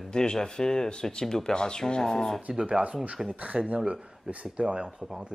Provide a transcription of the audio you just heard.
Déjà fait ce type d'opération. J'ai fait ce type d'opération, donc je connais très bien le secteur et entre parenthèses.